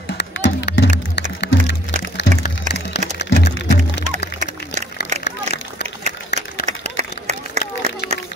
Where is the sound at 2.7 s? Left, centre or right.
Right.